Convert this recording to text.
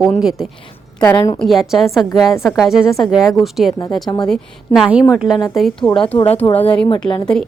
घेते, कारण याच्या सगळ्या सकाळच्या ज्या सगळ्या गोष्टी आहेत ना, त्याच्यामध्ये नाही म्हटलं ना तरी थोडा थोडा थोडा जरी म्हटलं ना तरी.